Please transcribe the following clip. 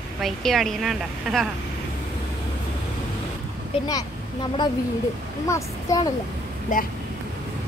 White കാണിക്കണ. പിന്നെ നമ്മുടെ വീട് മസ്റ്റാണല്ലോ.